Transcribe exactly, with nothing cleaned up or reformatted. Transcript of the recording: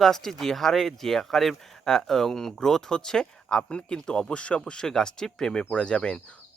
গাছটি যে হারে যে আকারের গ্রোথ হচ্ছে, আপনি কিন্তু অবশ্যই অবশ্যই গাছটির প্রেমে পড়ে যাবেন।